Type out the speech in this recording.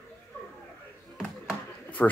For